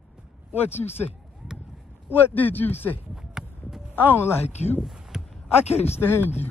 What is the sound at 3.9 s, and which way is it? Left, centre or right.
Speech, left.